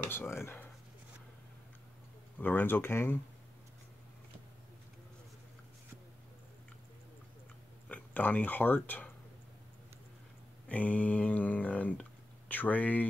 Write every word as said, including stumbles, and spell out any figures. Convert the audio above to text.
Side. Lorenzo Cain, Donnie Hart, and Trey.